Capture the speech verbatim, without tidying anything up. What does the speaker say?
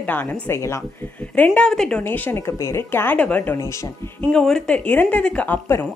தானம் செய்யலாம். ரெண்டாவது டொனேஷனுக்கு பேரு கேடவர் டொனேஷன். இங்க ஒருத்தர் இறந்ததுக்கு அப்புறம்.